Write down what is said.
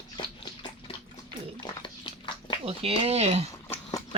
โอเค